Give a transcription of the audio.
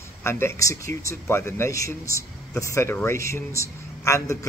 and executed by the nations, the federations, and the